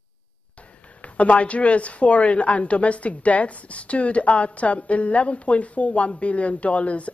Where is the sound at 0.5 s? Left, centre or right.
Left.